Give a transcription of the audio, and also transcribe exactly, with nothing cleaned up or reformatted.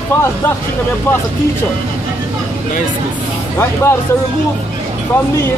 False doctrine, them a false teacher. Niceness. Right? The Bible says, remove from me.